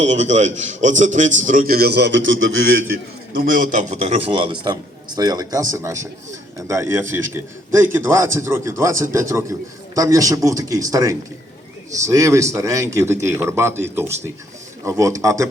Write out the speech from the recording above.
Миколаївич, оце 30 років я з вами тут на бюветі. Ну, ми отам фотографувались, там стояли каси наші, да, і афішки. Деякі 20 років, 25 років. Там я ще був такий старенький. Сивий, старенький, такий горбатий, товстий. Вот. А тепер